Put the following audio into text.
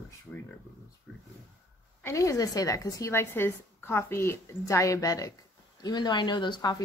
Sweetener, but it's pretty good. I knew he was going to say that because he likes his coffee diabetic. Even though I know those coffees.